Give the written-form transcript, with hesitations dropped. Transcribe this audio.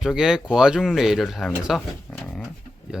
쪽에 고하중 레일을 사용해서.